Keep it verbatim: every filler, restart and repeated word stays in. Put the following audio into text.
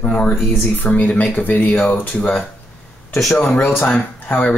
More easy for me to make a video to uh, to show in real time how everything.